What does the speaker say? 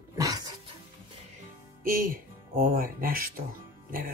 Nazad. I ovo je nešto neverovatno.